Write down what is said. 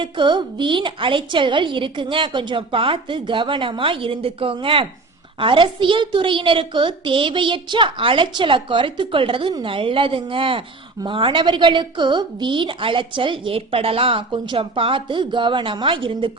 வீண் அலைச்சல்கள் இருக்குங்க. கொஞ்சம் பார்த்து கவனமா இருந்துக்கோங்க. அரசியல் துறையினருக்கு தேவையற்ற அலைச்சலை குறைத்து கொள்றது நல்லதுங்க. மாணவர்களுக்கு வீண் அலைச்சல் ஏற்படலாம். கொஞ்சம் பார்த்து கவனமா இருந்துக்கோ.